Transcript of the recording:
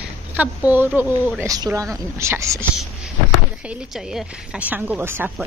بار و رستوران و ایناش هستش. خیلی خیلی جای قشنگ و با.